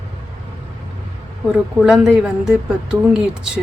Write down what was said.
ஒரு குழந்தை வந்து இப்போ தூங்கிடுச்சு.